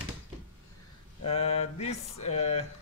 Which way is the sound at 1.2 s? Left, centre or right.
Centre.